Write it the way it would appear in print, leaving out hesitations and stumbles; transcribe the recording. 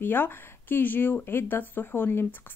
كيجيو عده صحون اللي.